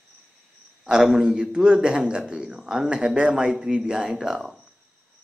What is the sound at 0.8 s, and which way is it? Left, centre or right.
A man's voice, centre.